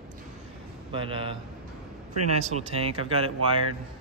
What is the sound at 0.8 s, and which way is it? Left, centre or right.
Speech, centre.